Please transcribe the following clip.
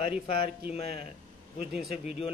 Sorry fire की मैं कुछ दिन से वीडियो।